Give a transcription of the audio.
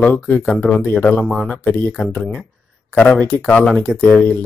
அளவுக்கு கன்று வந்து இடலமான பெரிய கன்றுங்க. கறவைக்கு கால் அணைக்க தேவையில்லை.